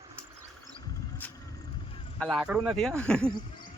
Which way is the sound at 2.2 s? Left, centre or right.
Centre.